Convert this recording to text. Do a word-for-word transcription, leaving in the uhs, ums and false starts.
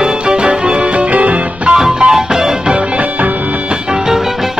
(no speech)